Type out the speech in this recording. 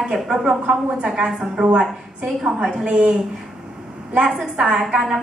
เก็บรวบรวมข้อมูลจากการสำรวจชนิดของหอยทะเล และศึกษาการนำ